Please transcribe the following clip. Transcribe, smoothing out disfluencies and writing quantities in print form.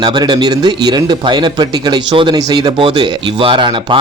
நபரிடமிருந்து 2 பயணப்பெட்டிகளை சோதனை செய்த போது இவ்வாறான